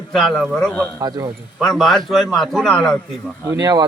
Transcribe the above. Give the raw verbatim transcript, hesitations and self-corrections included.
ચાલે, બરોબર. હાચું હાચું. પણ બહાર ચોય માથું ના હલાવતી માં. દુનિયા.